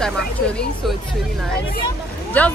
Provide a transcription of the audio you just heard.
Time actually, so it's really nice. Just.